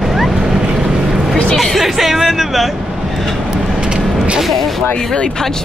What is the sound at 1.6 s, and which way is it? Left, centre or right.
Speech, centre.